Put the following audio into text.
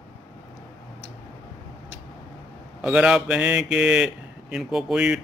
अगर आप कहें कि इनको कोई